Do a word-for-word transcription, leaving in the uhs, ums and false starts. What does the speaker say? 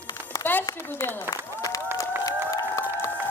Перший будинок.